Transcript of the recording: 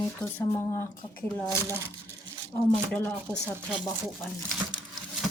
Ito sa mga kakilala. O magdala ako sa trabahuan.